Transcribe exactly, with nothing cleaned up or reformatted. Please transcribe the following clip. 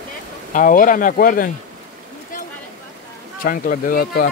Ahora me acuerden. Chanclas de todas.